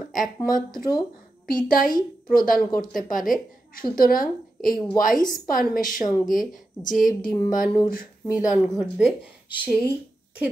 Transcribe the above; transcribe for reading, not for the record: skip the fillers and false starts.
একমাত্র পিতাই প্রদান করতে পারে। সুতরাং এই ওয়াই স্পার্মের সঙ্গে যে ডিম্বাণুর মিলন ঘটবে সেই।